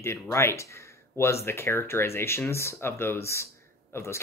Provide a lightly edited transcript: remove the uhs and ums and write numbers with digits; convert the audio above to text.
Did right was the characterizations of those.